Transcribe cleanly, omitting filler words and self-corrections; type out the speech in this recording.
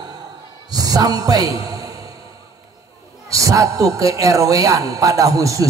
sampai satu ke-RW-an pada khusus.